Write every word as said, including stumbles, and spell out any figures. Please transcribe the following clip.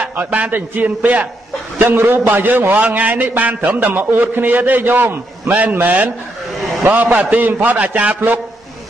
ឲ្យបានតែចិញ្ចៀនពាក់។ ចឹងរូបរបស់យើងរាល់ថ្ងៃនេះបានត្រឹមតែមកអួតគ្នាទេញោម មែនមែន? បើបទីបំផុតអាចារ្យភ្លុក។